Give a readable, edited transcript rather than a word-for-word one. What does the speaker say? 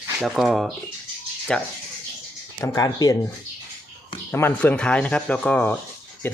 แล้วก็ จะ ทำการเปลี่ยน น้ำมันเฟืองท้ายนะครับ แล้วก็เปลี่ยน